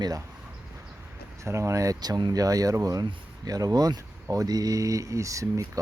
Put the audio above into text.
사랑하는 애청자 여러분, 여러분 어디 있습니까?